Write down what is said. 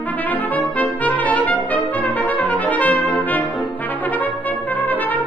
(no speech)